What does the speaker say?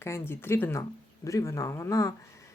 Кенді дрібна, дрібна. Вона.